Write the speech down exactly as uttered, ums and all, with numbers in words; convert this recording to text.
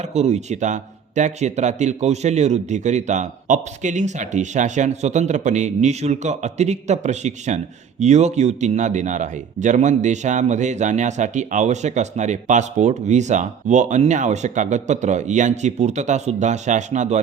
करू इच्छिता त्या क्षेत्रातील कौशल्यवृद्धीकरिता अपस्केलिंगसाठी शासन स्वतंत्रपणे निशुल्क अतिरिक्त प्रशिक्षण युवक युवतींना देणार आहे. जर्मन देशामध्ये जाण्यासाठी आवश्यक असणारे पासपोर्ट, व्हिसा व अन्य आवश्यक कागदपत्र यांची पूर्तता सुद्धा शासनाद्वारे.